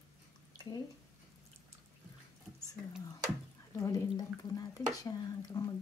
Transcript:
Okay. So, halu-haluin lang po natin siya hanggang mag